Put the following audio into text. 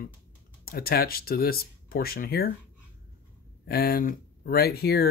attached to this portion here. And right here